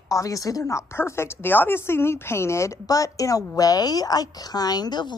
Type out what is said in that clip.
Obviously, they're not perfect. They obviously need painted, but in a way, I kind of